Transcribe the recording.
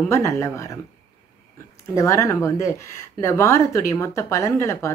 ரொம்ப நல்ல வாரம். இந்த வாரம் நம்ம வந்து இந்த வாரத்துடைய மொத்த பலன்களை.